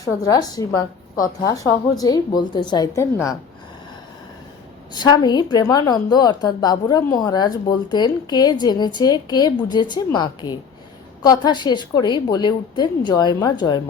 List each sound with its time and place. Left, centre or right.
0.0 s a woman's voice: centre
4.9 s a woman's voice: centre